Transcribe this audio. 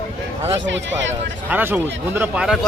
হারা সবুজ পায়রা আছে। হারা সবুজ। বন্ধুরা, পায়রার।